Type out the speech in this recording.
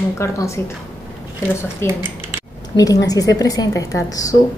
Un cartoncito que lo sostiene. Miren, así se presenta, está súper.